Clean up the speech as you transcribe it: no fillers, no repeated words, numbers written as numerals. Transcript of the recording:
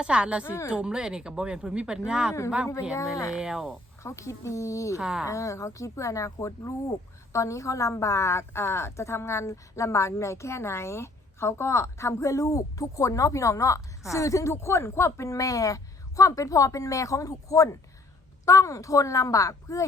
ชาติแล้วสิจมเลยอันนี้ก็บ่แม่นเพิ่นมีปัญญาเพิ่นวางแผนไว้แล้ว เขาคิดดี ค่ะ เออเขาคิดเพื่ออนาคตลูก ตอนนี้เขาลำบากจะทำงานลำบากเหนื่อยแค่ไหน เขาก็ทำเพื่อลูกทุกคนเนาะพี่น้องเนาะ ค่ะ สื่อถึงทุกคนความเป็นแม่ ความเป็นพ่อเป็นแม่ของทุกคน ต้องทนลำบากเพื่อ